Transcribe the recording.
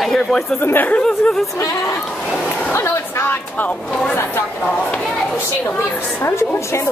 I hear voices in there. Let's go this way. Oh no, it's not. Oh. It's not dark at all. Those chandeliers. Why would you put chandeliers?